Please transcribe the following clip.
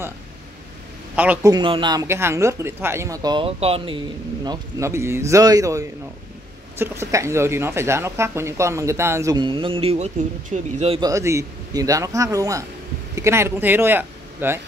Hoặc là cùng là một cái hàng lướt của điện thoại nhưng mà có con thì nó bị rơi rồi, nó sứt góc sứt cạnh rồi thì nó phải giá nó khác với những con mà người ta dùng nâng niu các thứ nó chưa bị rơi vỡ gì thì giá nó khác đúng không ạ? Thì cái này cũng thế thôi ạ. Đấy.